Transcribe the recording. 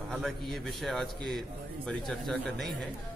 हालांकि ये विषय आज के परिचर्चा का नहीं है।